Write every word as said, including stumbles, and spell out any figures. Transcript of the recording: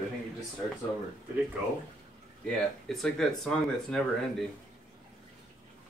I think it just starts over. Did it go? Yeah, it's like that song that's never ending.